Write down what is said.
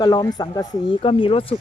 ก็ล้อมสังกะสีก็มีรถสุ